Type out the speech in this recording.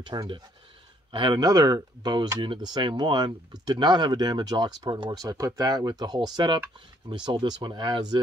Returned it. I had another Bose unit, the same one, but did not have a damaged aux port and work, so I put that with the whole setup, and we sold this one as